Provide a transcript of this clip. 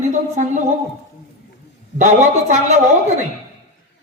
निदान चांगलं व्हावं, दहावा तर चांगला व्हावं का नाही?